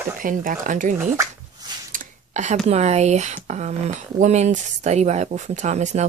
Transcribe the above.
The pin back underneath. I have my Women's Study Bible from Thomas Nelson.